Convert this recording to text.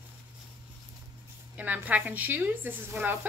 And I'm packing shoes. This is what I'll put.